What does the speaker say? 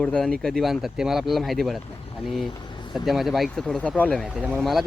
सोडतात आणि कधी बांधतात ते मला आपल्याला माहिती पडत नाही. आणि सध्या माझ्या बाईकचा थोडासा प्रॉब्लेम आहे, त्याच्यामुळे मला.